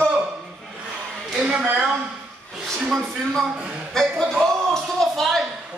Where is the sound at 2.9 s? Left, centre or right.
Centre.